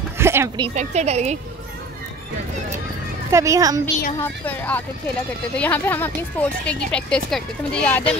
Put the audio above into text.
Prefect से डर गई। कभी हम भी यहाँ पर आके खेला करते थे। यहाँ पे हम अपनी स्पोर्ट्स डे की प्रैक्टिस करते थे। मुझे याद है।